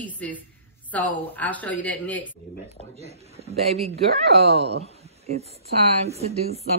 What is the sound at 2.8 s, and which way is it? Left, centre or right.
Speech, centre.